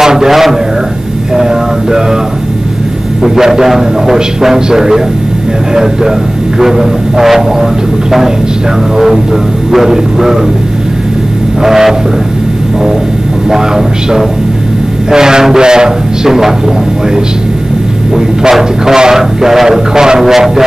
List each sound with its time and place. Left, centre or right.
0.0 s a man's voice: centre
3.3 s a man's voice: centre
6.6 s a man's voice: centre
8.9 s a man's voice: centre
11.6 s a man's voice: centre
13.5 s a man's voice: centre
18.5 s a man's voice: centre